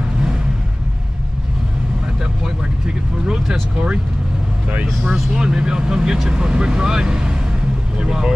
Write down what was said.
I'm at that point where I can take it for a road test, Corey. Nice. The first one. Maybe I'll come get you for a quick ride. Looking